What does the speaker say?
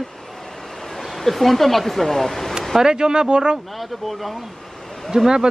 इस फोन पे माचिस लगाओ आप। अरे जो मैं बोल रहा हूँ, मैं जो बोल रहा हूँ, जो मैं।